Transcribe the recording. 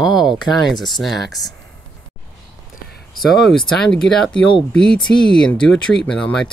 All kinds of snacks. So it was time to get out the old BT and do a treatment on my